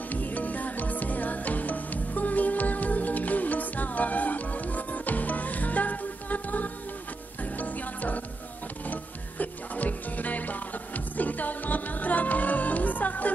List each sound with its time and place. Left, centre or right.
0.1 s music: left